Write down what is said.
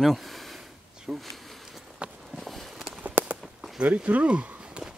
No. True. Very true.